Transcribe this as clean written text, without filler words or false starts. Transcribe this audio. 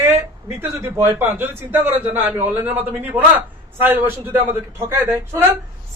নিতে যদি ভয় পান, যদি চিন্তা করেন যে না আমি অনলাইনের মাধ্যমে নিব না, সাহিল ফ্যাশন যদি আমাদেরকে ঠকায় দেয়, শোনেন।